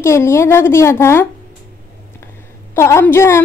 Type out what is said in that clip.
के लिए रख दिया था। तो अब जो है।